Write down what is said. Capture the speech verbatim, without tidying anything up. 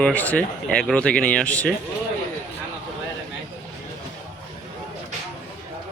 আসছে, এগ্রো থেকে নিয়ে আসছে।